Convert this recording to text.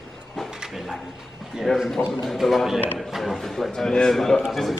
Bit laggy. Yeah, having problems with the lighting. Yeah, we've got.